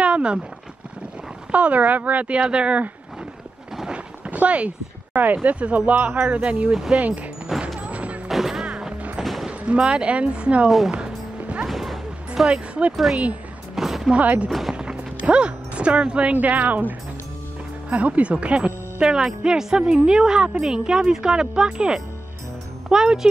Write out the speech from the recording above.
Found them. Oh, they're over at the other place. All right, this is a lot harder than you would think. Mud and snow. It's like slippery mud. Huh, Storm's laying down. I hope he's okay. They're like, there's something new happening. Gabby's got a bucket. Why would you